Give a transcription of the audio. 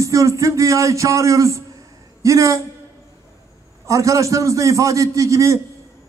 İstiyoruz. Tüm dünyayı çağırıyoruz. Yine arkadaşlarımız da ifade ettiği gibi.